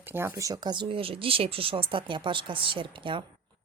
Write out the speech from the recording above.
Tu się okazuje, że dzisiaj przyszła ostatnia paczka z sierpnia.